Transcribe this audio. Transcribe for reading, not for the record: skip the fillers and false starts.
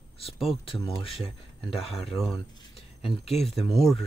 spoke to Moshe and Aharon and gave them orders.